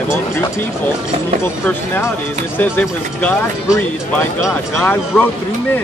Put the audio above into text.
Through people, through people's personalities. It says it was God breathed by God. God wrote through men.